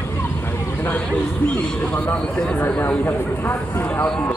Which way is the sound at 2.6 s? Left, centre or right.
Left.